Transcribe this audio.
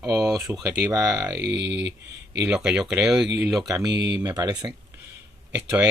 O subjetiva y lo que yo creo y lo que a mí me parece. Esto es.